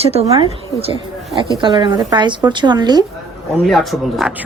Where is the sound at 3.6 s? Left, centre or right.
Centre.